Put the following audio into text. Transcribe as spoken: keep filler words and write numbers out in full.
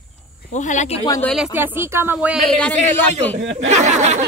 Ojalá que cuando él esté así, cama, voy a llegar el día que...